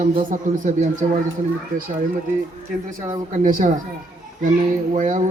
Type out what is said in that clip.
रामदास आठवले साहेब यांच्या वाढदिवसानिमित्त शाळेमध्ये केंद्र शाळा व कन्या शाळा यांनी वया.